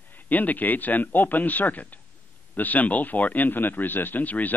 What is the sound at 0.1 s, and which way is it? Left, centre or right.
Speech, left.